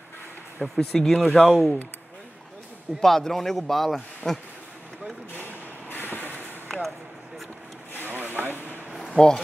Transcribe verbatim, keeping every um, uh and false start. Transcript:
Eu fui seguindo já o, o padrão Nego Bala. Não, é mais. Ó.